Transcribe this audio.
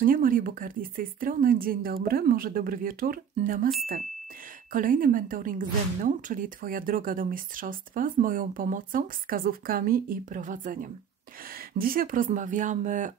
Maria Bocardi z tej strony. Dzień dobry, może dobry wieczór. Namaste. Kolejny mentoring ze mną, czyli Twoja droga do mistrzostwa z moją pomocą, wskazówkami i prowadzeniem. Dzisiaj porozmawiamy